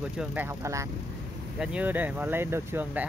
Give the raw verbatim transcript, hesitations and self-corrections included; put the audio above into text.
Của trường Đại học Đà Lạt. Gần như để mà lên được trường Đại